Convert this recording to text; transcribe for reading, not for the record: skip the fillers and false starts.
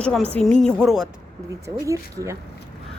Покажу вам свій міні-город. Дивіться, огірки.